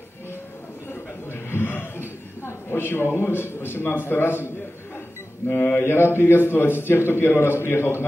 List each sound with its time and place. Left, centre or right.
1.3 s chuckle: left
5.8 s a man's voice: left